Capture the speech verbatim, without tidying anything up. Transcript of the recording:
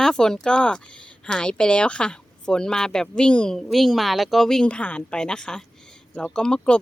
ฝนก็หายไปแล้วค่ะ ฝนมาแบบวิ่งวิ่งมาแล้วก็วิ่งผ่านไปนะคะ เราก็มากลบ